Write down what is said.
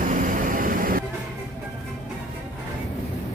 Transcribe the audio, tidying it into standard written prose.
(no speech)